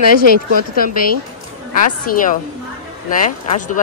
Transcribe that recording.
Né, gente? Quanto também assim, ó, né? As duas.